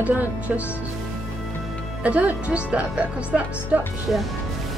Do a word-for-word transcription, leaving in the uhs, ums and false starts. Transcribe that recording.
I don't trust... I don't trust that bit because that stops you.